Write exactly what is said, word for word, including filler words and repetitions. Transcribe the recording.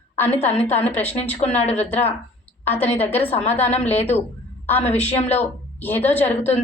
అని తన్ని తాను ప్రశ్నించుకున్నాడు రుద్ర. అతని దగ్గర సమాధానం లేదు. ఆమె విషయంలో ఏదో జరుగుతుంది.